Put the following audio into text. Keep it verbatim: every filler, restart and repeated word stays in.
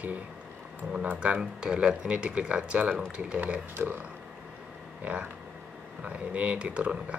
Menggunakan delete. Ini diklik aja lalu di delete tuh ya. Nah, ini diturunkan.